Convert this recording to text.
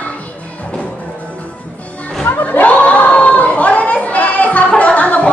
おー、これですね。さあ、これは何のポ